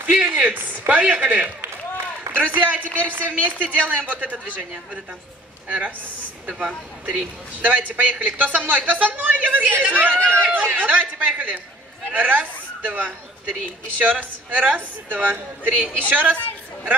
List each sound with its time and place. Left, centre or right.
0.3 s speech: right
0.6 s speech: right
2.3 s speech: right
5.7 s speech: right
15.0 s speech: right